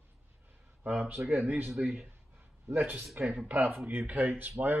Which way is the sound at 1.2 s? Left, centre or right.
Right.